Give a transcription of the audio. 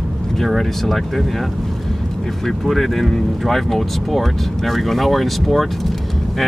Gear already selected, yeah. If we put it in drive mode sport, there we go. Now we're in sport.